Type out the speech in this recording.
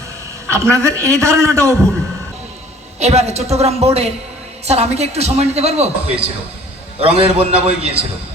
আপনাদের এই ধারণাটাও ভুল। এবারে চট্টগ্রাম বোর্ডের স্যার, আমি কি একটু সময় নিতে পারবো? হয়েছিল, রঙের বন্যা বয়ে গিয়েছিল।